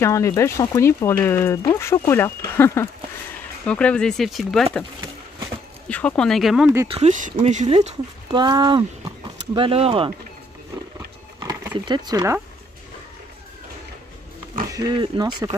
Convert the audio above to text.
Hein, les Belges sont connus pour le bon chocolat. Donc là, vous avez ces petites boîtes. Je crois qu'on a également des truffes, mais je ne les trouve pas. Bah alors, c'est peut-être ceux-là. Non, c'est pas.